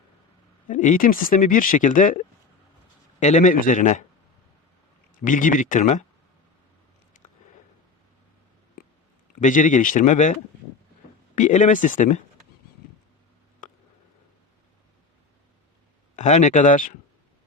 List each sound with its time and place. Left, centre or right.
0.7 s speech: left
5.2 s speech: left
7.1 s a sound: left
9.4 s speech: left
11.3 s speech: left
16.1 s speech: left